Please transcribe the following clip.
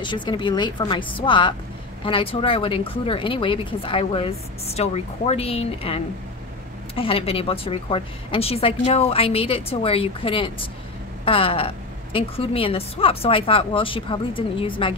She was going to be late for my swap, and I told her I would include her anyway because I was still recording and I hadn't been able to record. And she's like, no, I made it to where you couldn't include me in the swap. So I thought, well, she probably didn't use